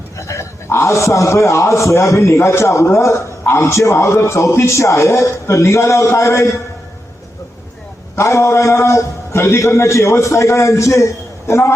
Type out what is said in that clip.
आज सांगतोय, आज सोयाबीन निघायच्या अगोदर आमचे भाव जर 3400 आहे तर निघाल्यावर काय राहील? काय भाव राहणार आहे? खरेदी करण्याची व्यवस्था आहे का यांची? त्यांना.